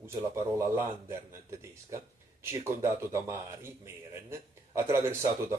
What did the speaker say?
Usa la parola Landern tedesca, circondato da mari, Meren, attraversato da